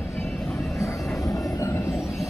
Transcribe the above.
(no speech)